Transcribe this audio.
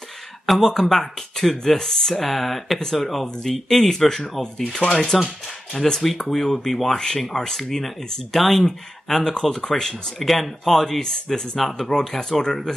And welcome back to this episode of the 80s version of the Twilight Zone. And this week we will be watching Arcelina is Dying and the Cult Equations. Again, apologies, this is not the broadcast order. This